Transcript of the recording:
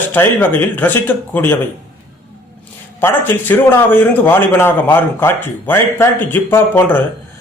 Style வகையில் ரசிக்கக்கூடியவை. படத்தில் சிறுவனாக இருந்து வாலிபனாக மாறும் காட்சி ஒயிட் பேண்ட் ஜிப்பா போன்ற